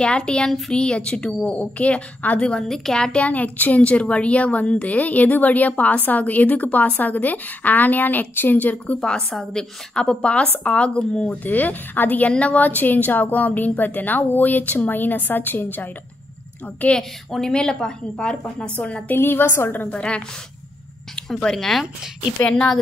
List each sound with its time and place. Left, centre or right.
0.0 s a woman's voice: centre
2.4 s a woman's voice: centre
3.0 s a woman's voice: centre
3.3 s a woman's voice: left
9.0 s a woman's voice: centre
11.4 s a woman's voice: left
12.3 s a woman's voice: left
17.3 s a woman's voice: centre
19.1 s a woman's voice: left
19.9 s a woman's voice: left
21.4 s a woman's voice: centre
22.4 s a woman's voice: left